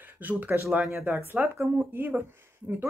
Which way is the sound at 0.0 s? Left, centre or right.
Right.